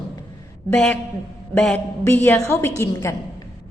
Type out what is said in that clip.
แบกเบียร์เข้าไปกินกัน